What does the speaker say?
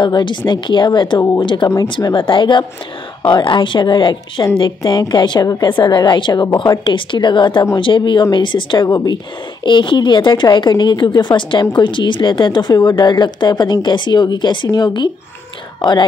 अगर जिसने किया हुआ है तो वो मुझे कमेंट्स में बताएगा। और आयशा का रिएक्शन देखते हैं कि आयशा को कैसा लगा। आयशा को बहुत टेस्टी लगा था, मुझे भी और मेरी सिस्टर को भी। एक ही लिया था ट्राई करने के, क्योंकि फ़र्स्ट टाइम कोई चीज़ लेते हैं तो फिर वो डर लगता है, पता नहीं कैसी होगी कैसी नहीं होगी। और।